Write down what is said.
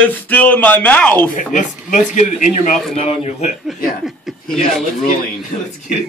It's still in my mouth. Let's get it in your mouth and not on your lip. Yeah. Yeah, let's drooling. Get it.